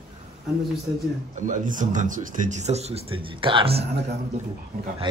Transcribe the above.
Anma soo istaajina. Ama adii Suldaan soo istaajiye, saas soo istaajiye ka aarsan. Anaga markaa.